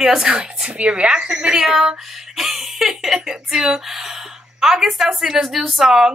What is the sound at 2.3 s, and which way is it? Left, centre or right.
Speech, centre.